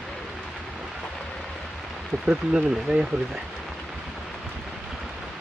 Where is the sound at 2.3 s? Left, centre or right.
Centre.